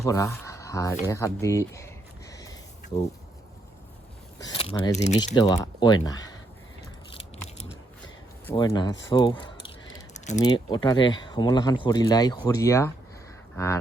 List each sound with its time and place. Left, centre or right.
0.0 s speech: centre
0.4 s a sound: centre
1.0 s speech: centre
2.3 s a sound: centre
4.4 s speech: centre
5.0 s speech: left
5.4 s speech: centre
8.4 s speech: centre
10.2 s keys jangling: left
10.4 s speech: centre